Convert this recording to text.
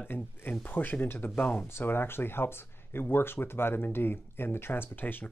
and push it into the bone. So it actually helps, it works with vitamin D in the transportation of